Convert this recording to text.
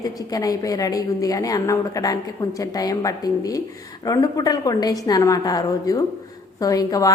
Chicken అయిపోయి రెడీగా ఉంది, కానీ అన్నం ఉడకడానికి కొంచెం టైం పట్టింది. 2 పూటలు కొండేసిన అనమాట ఆ రోజు. సో ఇంకా.